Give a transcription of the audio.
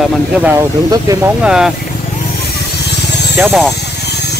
Mình sẽ vào thưởng thức cái món cháo bò.